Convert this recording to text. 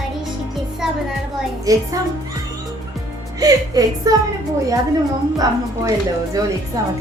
പരീക്ഷയ്ക്ക് എക്സാമിനാണ് പോയത്. എക്സാമിന് പോയി. അതിനു മുമ്പ് അമ്മ പോയല്ലോ ജോലി എക്സാം.